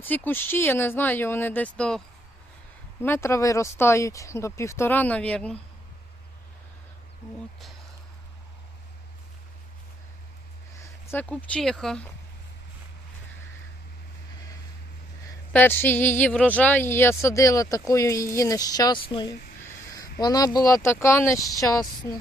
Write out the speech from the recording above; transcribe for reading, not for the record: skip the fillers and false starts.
Ці кущі, я не знаю, вони десь до метра виростають, до півтора, мабуть. От. Це купчиха. Перший її врожай я садила такою її нещасною. Вона була така нещасна.